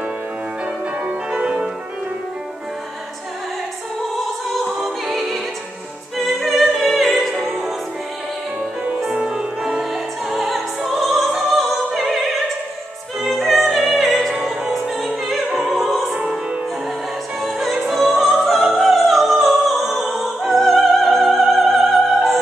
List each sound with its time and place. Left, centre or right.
1.0 s music: centre
4.6 s music: centre
9.0 s music: centre
10.3 s music: centre
11.5 s opera: centre
13.2 s music: centre
17.4 s music: centre